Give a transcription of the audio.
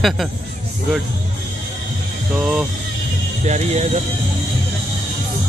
Good. तो तैयारी है इधर।